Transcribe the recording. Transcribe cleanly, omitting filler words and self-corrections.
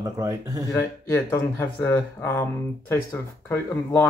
Look right. You don't, yeah, it doesn't have the taste of lime.